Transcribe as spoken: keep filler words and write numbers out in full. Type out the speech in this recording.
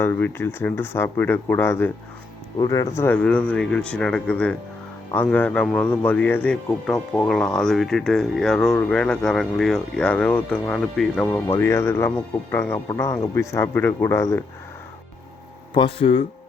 வீட்டில் சென்று சாப்பிடக்கூடாது. ஒரு இடத்துல விருந்து நிகழ்ச்சி நடக்குது, அங்கே நம்மளை வந்து மரியாதையாக கூப்பிட்டா போகலாம். அதை விட்டுட்டு யாரோ ஒரு வேலைக்காரங்களையோ யாரோ ஒருத்தவங்களை அனுப்பி நம்மளை மரியாதை இல்லாமல் கூப்பிட்டாங்க அப்படின்னா அங்கே போய் சாப்பிடக்கூடாது. பசு.